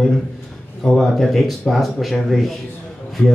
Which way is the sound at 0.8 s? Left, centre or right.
Centre.